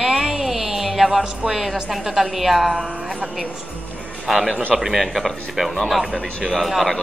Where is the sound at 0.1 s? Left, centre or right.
Right.